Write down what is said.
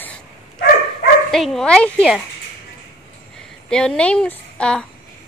Thing right here. Their names are.